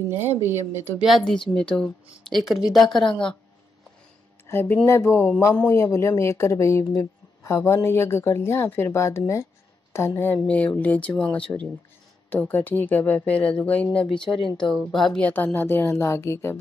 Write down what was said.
ने भाई मैं तो ब्याह दी, मैं तो एक विदा करांगा है। बिन्ने वो मामो या बोलियो मैं एक भाई हवन यज्ञ कर लिया, फिर बाद में थाने मैं ले जाऊंगा छोरी ने। तो कह ठीक है भाई। फिर इन्ने भी छोरी ने तो भाभियां ताना देने लागी के।